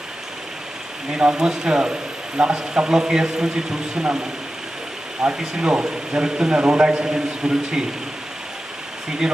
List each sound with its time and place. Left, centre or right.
1.1 s a man's voice: centre
5.4 s a man's voice: centre
9.2 s speech: centre